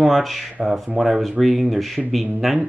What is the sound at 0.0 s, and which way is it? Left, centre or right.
Speech, centre.